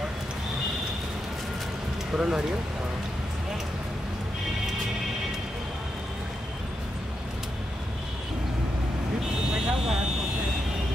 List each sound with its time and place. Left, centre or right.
2.1 s speech: centre
9.5 s vehicle: centre